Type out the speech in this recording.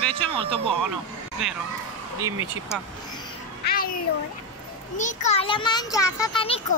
Invece è molto buono, vero? Dimmi, Cippa. Allora, Nicola mangiava pane.